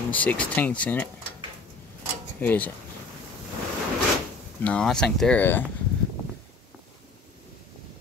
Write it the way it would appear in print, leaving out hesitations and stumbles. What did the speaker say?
16ths in it. Where is it? No, I think they're.